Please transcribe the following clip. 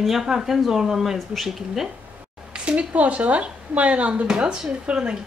Yaparken zorlanmayız bu şekilde. Simit poğaçalar mayalandı biraz. Şimdi fırına gitti.